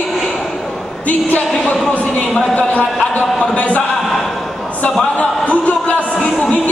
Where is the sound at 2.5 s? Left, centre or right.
Left.